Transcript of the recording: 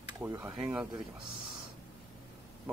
こういう破片が出てきます。